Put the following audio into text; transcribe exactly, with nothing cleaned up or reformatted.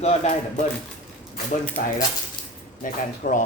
ก็ได้ double double size ละ ในการกรอง